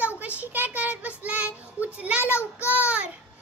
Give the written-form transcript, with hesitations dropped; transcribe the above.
चौकशी काय करत बसलाय? उचला लवकर.